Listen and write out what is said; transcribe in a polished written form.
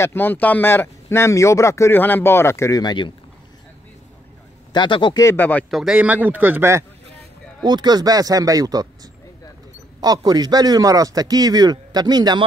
Mondtam, mert nem jobbra körül, hanem balra körül megyünk. Tehát akkor képbe vagytok, de én meg útközben eszembe jutott. Akkor is belül maradsz, te kívül, tehát minden.